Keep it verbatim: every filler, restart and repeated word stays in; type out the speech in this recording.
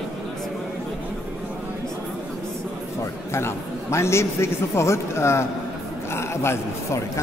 Sorry, keine Ahnung. Mein Lebensweg ist so verrückt, äh, äh, weiß ich nicht, sorry.